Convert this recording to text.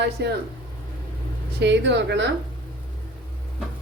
പ്രാവശ്യം ചെയ്ത് നോക്കണം.